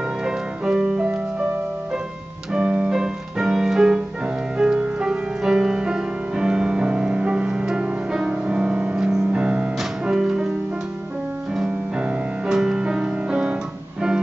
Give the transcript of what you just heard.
(no speech)